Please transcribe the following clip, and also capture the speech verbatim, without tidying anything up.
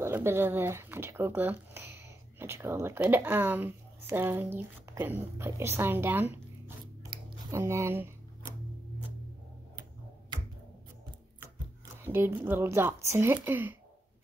A little bit of the magical glue, magical liquid. Um, so you can put your slime down and then do little dots in it.